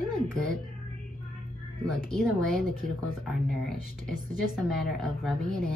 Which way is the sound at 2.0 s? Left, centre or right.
Centre.